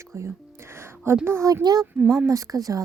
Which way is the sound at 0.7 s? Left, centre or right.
Right.